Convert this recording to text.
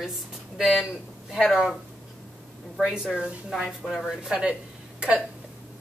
Then had a razor, knife, whatever, to cut.